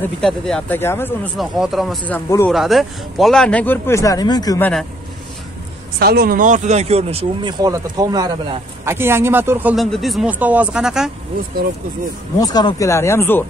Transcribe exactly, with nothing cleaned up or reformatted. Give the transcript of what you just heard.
Bitadi deyapti akamiz. Unisidan xavotir olmasangiz ham bo'laveradi. Bolalarni ko'rib qo'yishlaring mumkin mana. Salonning ortidan ko'rinishi umumiy holatda tomlari bilan. Aka, yangi motor qildim dedingiz, most ovozi qanaqa? Most korobka zo'r. Most korobkalari ham zo'r.